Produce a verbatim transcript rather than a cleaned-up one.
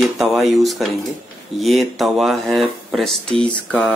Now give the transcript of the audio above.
ये तवा यूज़ करेंगे। ये तवा है प्रेस्टीज का।